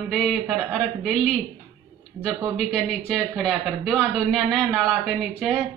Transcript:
देख अरख देली जको भी के नीचे खड़ा कर दो दोनिया ने नाला के नीचे।